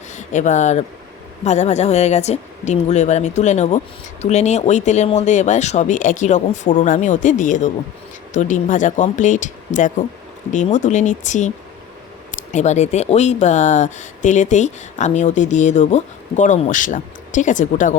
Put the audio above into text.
এবার ভাজা ভাজা হয়ে গেছে ডিমগুলো, এবার আমি তুলে নেব। তুলে নিয়ে ওই তেলের মধ্যে এবার সবই একই রকম ফোড়ন আমি ওতে দিয়ে দেবো। তো ডিম ভাজা কমপ্লিট, দেখো ডিমও তুলে নিচ্ছি। এবার এতে ওই তেলেতেই আমি ওতে দিয়ে দেবো গরম মশলা, ঠিক আছে, গোটা।